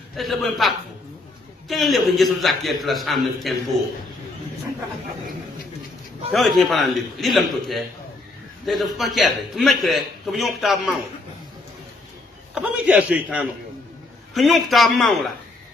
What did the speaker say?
T'a tɩ bõe n pak fo kẽng n lebg n ges b zak yɛl tɩ ra sãam ne f kẽnd poore t'a wa tɩ yẽ pa na n leb rɩlame to kɛ tɩ f pa kɛɛde tɩ m na kɛ tɩ b yõk taab maoora a pa mi tɩ yaa soetãaneg sẽn yõk taab maoora.